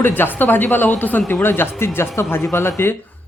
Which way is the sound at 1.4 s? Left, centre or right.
Left.